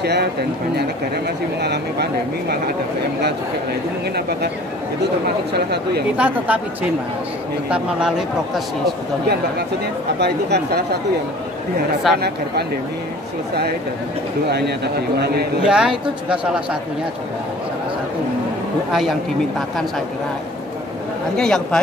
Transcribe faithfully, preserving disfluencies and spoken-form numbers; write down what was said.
Dan banyak negara masih mengalami pandemi, malah ada P M K juga. Nah itu mungkin apakah itu termasuk salah satu yang kita tetap izin, Mas, tetap melalui prokes sih sebetulnya. Bukan, Pak, maksudnya apa itu kan salah satu yang diharapkan agar pandemi selesai dan doanya tadi melalui doa. Ya itu juga salah satunya juga, salah satu doa yang dimintakan saya kira. Hanya yang baik.